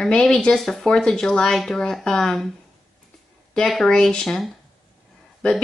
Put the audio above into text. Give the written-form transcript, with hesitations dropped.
Or maybe just a 4th of July decoration. But